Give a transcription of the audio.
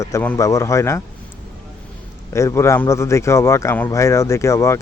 তেমন ব্যবহার হয় না। এরপরে আমরা তো দেখে অবাক, আমার ভাইরাও দেখে অবাক।